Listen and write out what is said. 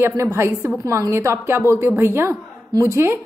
अपने भाई से बुक मांगनी है तो आप क्या बोलते हो, भैया मुझे।